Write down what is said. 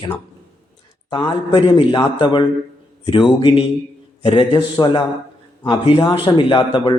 താൽപ്പര്യമില്ലാത്തവൾ, രോഗിണി, രജസ്വല, അഭിലാഷമില്ലാത്തവൾ.